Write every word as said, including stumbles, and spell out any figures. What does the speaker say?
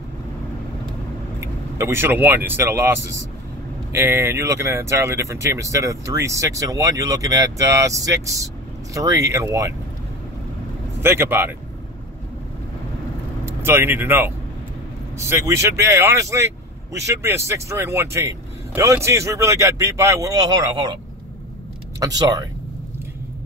That we should have won instead of losses. And you're looking at an entirely different team. Instead of three, six, and one, you're looking at uh, six, three, and one. Think about it. That's all you need to know. Six, we should be, hey, honestly, we should be a six, three, and one team. The only teams we really got beat by were, well, hold on, hold on. I'm sorry.